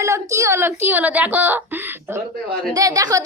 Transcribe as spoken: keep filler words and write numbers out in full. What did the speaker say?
হলো কি হলো কি হলো দেখো, দেখো।